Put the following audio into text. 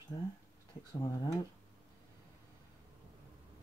There, take some of that out.